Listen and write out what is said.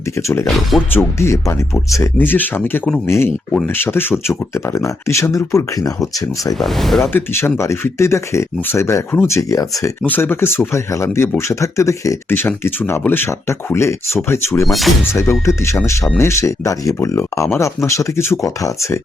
দিকে চলে গেল। ওর চোখ দিয়ে পানি পড়ছে। নিজের স্বামীকে কোনো মেয়েই অন্যের সাথে সহ্য করতে পারে না। তিশানের উপর ঘৃণা হচ্ছে নুসাইবার। রাতে তিশান বাড়ি ফিরতেই দেখে নুসাইবা এখনো জেগে আছে। নুসাইবাকে সোফায় হেলান দিয়ে বসে থাকতে দেখে তিশান কিছু না বলে শার্টটা খুলে সোফায় ছুঁড়ে মারতে নুসাইবা উঠে তিশানের সামনে এসে দাঁড়িয়ে বলল, আমার আপনার সাথে কিছু কথা আছে।